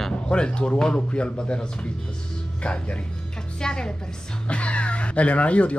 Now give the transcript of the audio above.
Qual è il tuo ruolo qui al Bateras Beat Cagliari? Cazziare le persone. Elena, io ti